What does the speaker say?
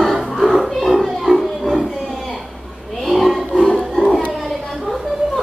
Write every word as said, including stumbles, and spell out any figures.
さんメートルあるんです。ね、ガラス窓立ち上がるとこんなにも。